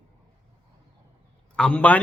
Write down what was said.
Ambani.